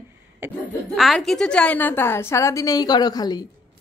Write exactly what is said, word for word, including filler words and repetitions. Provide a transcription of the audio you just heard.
আর কিছু চাই না তার, সারাদিন এই করো খালি।